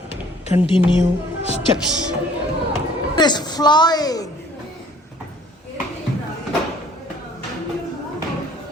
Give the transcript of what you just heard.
Continue steps. Is flying.